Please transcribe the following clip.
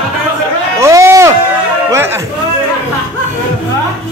Oh!